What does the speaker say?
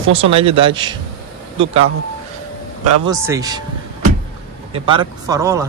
Funcionalidade do carro para vocês. Repara que o farol